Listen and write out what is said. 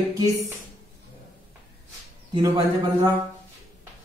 21, 3 5 15।